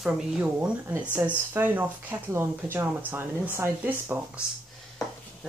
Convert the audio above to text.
From Yorne, and it says phone off, kettle on, pyjama time. And inside this box